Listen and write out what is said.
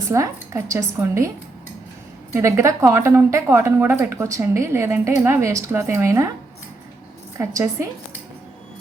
Cut చేసుకోండి. మీ దగ్గర cotton ఉంటే కాటన్ కూడా పెట్టుకోవచ్చండి, లేదంటే ఇలా వేస్ట్ క్లాత్ ఏమైనా కట్ చేసి.